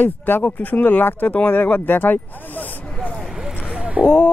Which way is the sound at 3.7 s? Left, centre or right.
Centre.